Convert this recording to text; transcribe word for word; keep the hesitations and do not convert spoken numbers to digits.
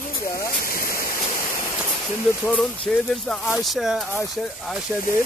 Ya. Şimdi torun şeydirse Ayşe, Ayşe, Ayşe değil.